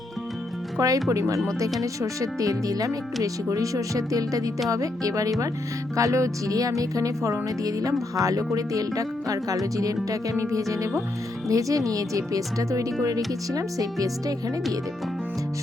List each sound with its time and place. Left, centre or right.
0.8 s speech: right